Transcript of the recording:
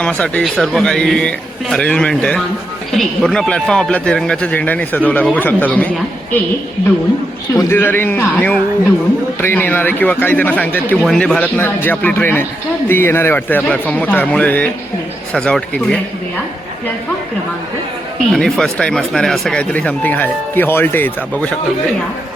कामासाठी सर्व काही अरेंजमेंट आहे. पूर्ण प्लॅटफॉर्म आपल्या तिरंगाच्या झेंड्याने सजवला, बघू शकता तुम्ही. 1 2 कोणती तरी न्यू ट्रेन येणार आहे किंवा काही जण सांगतात की वंदे भारत जी आपली ट्रेन आहे ती येणार आहे वाटतं या प्लॅटफॉर्मवर, त्यामुळे हे सजावट केली आहे. प्लॅटफॉर्म क्रमांक आणि फर्स्ट टाईम असणार आहे असं काहीतरी समथिंग आहे की हॉल्ट आहे याचा, बघू शकता तुम्ही.